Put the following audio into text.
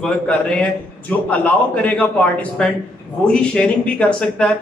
Work कर रहे हैं। जो अलाउ करेगा पार्टिसिपेंट वो ही शेयरिंग भी कर सकता है।